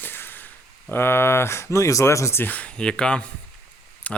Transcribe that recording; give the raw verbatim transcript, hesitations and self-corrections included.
Е, ну і в залежності, яка.